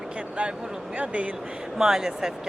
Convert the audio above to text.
Büketler vurulmuyor değil maalesef ki.